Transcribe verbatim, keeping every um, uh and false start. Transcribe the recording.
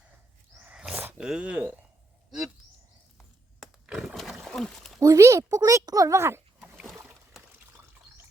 เออ อุ้ยพี่ปุกลิกหล่นว่ากัน